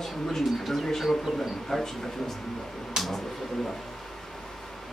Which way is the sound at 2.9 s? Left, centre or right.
Centre.